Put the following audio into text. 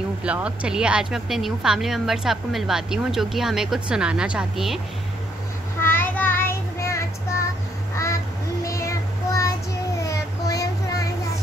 New vlog. चलिए आज मैं अपने new family member से आपको मिलवाती हूँ जो कि हमें कुछ सुनाना चाहती हैं। हाय गाइस, मैं आपको आज पोएम सुनाना।